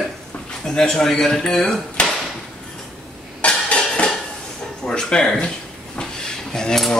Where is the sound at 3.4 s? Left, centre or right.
Left.